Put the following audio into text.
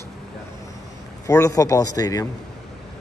for the football stadium.